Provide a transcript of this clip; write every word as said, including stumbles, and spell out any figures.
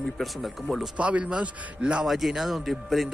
Muy personal como Los Fabelmans, La Ballena, donde Brenda